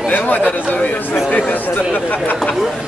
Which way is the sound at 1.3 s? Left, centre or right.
Left.